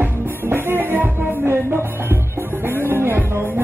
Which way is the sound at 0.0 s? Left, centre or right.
Right.